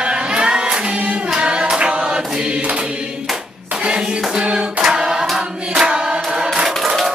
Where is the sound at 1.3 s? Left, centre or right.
Right.